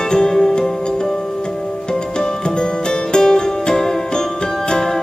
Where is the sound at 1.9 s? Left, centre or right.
Left.